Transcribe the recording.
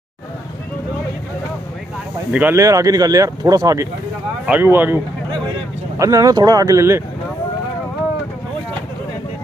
निकाल ले यार, आगे निकाल ले यार, थोड़ा सा आगे, आगे हुआ, आगे हुआ। अरे ना ना, थोड़ा आगे ले ले।